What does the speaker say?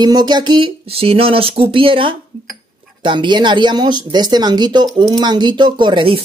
Mismo que aquí, si no nos cupiera, también haríamos de este manguito un manguito corredizo.